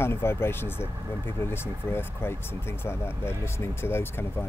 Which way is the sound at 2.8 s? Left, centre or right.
Left.